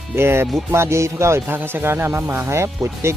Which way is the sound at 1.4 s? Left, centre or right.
Right.